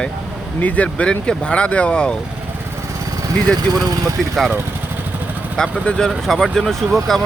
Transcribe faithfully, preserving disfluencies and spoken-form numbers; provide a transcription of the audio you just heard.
নিজের ব্রেনকে ভাড়া দেওয়াও নিজের জীবনের উন্নতির কারণ। তা আপনাদের জন্য, সবার জন্য শুভকামনা।